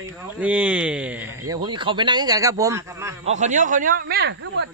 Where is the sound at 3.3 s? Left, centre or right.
Centre.